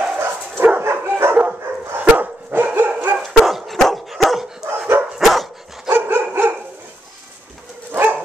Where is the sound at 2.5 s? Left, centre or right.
Right.